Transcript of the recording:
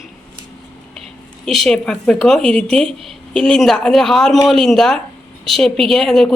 ಈ ಶೇಪ್ ಹಾಕಬೇಕು ಈ ರೀತಿ. ಇಲ್ಲಿಂದ ಅಂದರೆ ಹಾರ್ಮೋಲಿಂದ ಶೇಪಿಗೆ ಅಂದರೆ.